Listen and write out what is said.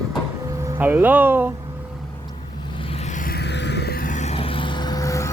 ฮัลโหล.